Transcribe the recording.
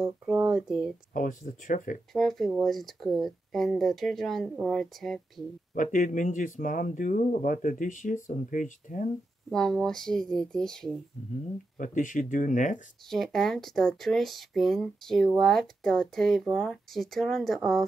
Crowded. How was the traffic? Traffic wasn't good, and the children weren't happy. What did Minji's mom do about the dishes on page 10? Mom washed the dishes. What did she do next? She emptied the trash bin. She wiped the table. She turned off